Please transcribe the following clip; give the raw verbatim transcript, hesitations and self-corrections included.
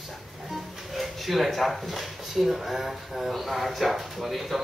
ชื่ออะไรจ๊ะ ชื่อน้องอาร์ตครับ น้องอาร์ตจ้ะวันนี้จะ